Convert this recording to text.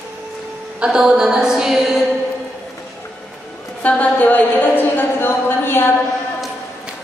あと7周。3番手は池田中学の神谷。